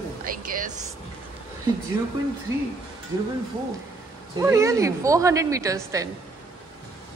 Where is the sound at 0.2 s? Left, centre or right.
Right.